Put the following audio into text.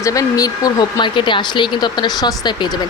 যাবেন। মিরপুর হোপ মার্কেটে আসলেই কিন্তু আপনারা সস্তায় পেয়ে যাবেন।